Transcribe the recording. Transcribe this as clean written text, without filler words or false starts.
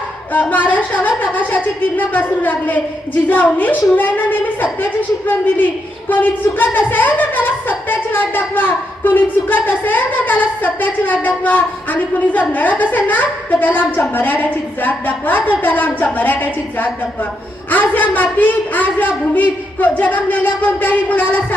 महाराष्ट्रावर प्रकाशाचे किरण पसरू लागले. जिजाऊंनी शिवरायांना नेहमी सत्याची शिकवण दिली. कोणी चुकत असेल तर त्याला सत्याची वाट दाखवा, कोणी चुकत असेल तर त्याला सत्याची वाट दाखवा आणि कोणी जर लढत असेल ना तर त्याला आमच्या मराठ्याची जात दाखवा, तर त्याला आमच्या मराठ्याची जात दाखवा. आज या मातीत, आज या भूमीत जन्मलेल्या कोणत्याही मुलाला.